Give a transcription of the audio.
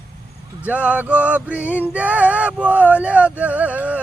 জাগো বৃন্দে বলে দে।